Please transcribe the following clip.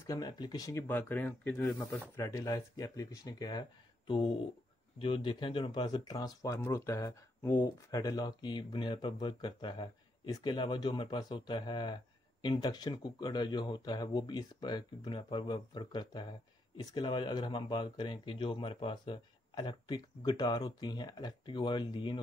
इसका हम एप्लीकेशन की बात करें कि जो हमारे पास फैराडे लॉ, इसकी एप्लीकेशन क्या है, तो जो देखें जो हमारे पास ट्रांसफार्मर होता है वो फैराडे लॉ की बुनियाद पर वर्क करता है। इसके अलावा जो हमारे पास होता है इंडक्शन कुकर जो होता है वो भी इस की बुनियाद पर वर्क करता है। इसके अलावा अगर हम बात करें कि जो हमारे पास इलेक्ट्रिक गिटार होती हैं, इलेक्ट्रिक वायलिन।